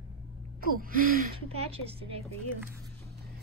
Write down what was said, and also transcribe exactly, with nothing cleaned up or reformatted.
Cool. Two patches today for you.